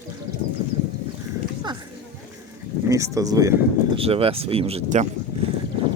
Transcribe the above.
Місто Зуя живе своїм життям.